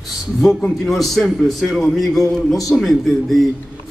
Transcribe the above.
Vou continuar sempre a ser um amigo não somente de